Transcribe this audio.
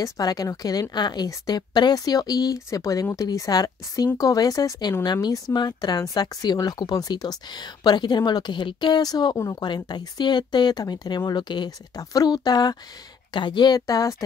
Para que nos queden a este precio y se pueden utilizar 5 veces en una misma transacción los cuponcitos. Por aquí tenemos lo que es el queso, 1.47. También tenemos lo que es esta fruta, galletas.